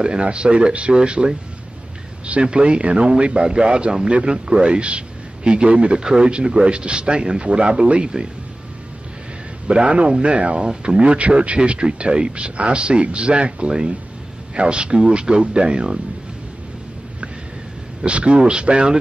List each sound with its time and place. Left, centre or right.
0.0 s a man's voice: right
2.4 s a man's voice: right
6.0 s a man's voice: right
9.8 s a man's voice: right
10.6 s speech: right
11.1 s a man's voice: right
18.0 s a man's voice: right